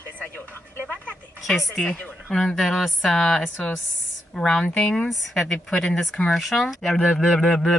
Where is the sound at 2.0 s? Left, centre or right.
Left.